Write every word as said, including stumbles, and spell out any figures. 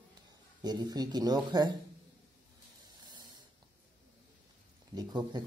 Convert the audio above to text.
ये रिफिल की नोक है, लिखो फेंको।